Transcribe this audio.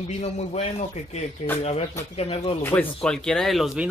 Un vino muy bueno, que a ver, platícame algo de los Pues vinos. Cualquiera de los vinos.